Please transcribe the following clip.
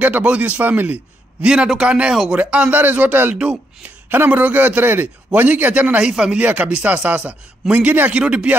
About this family. Thiĩ na ndũkanehũgũre, and that is what I'll do. Hena mũndũ ũngĩ atirĩrĩ, Wanyoike, achana na hii familia kabisa. Sasa mwingine akirudi pia.